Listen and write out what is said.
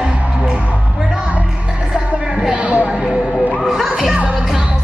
We're not in South America anymore. Let's go!